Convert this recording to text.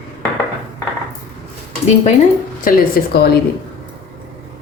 దీనిపైన చల్లేసేసుకోవాలి ఇది.